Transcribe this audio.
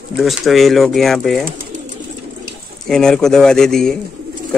दोस्तों ये लोग यहाँ पे ये नर को दवा दे दी है।